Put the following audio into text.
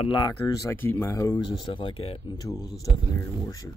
Lockers, I keep my hose and stuff like that and tools and stuff in there and washer.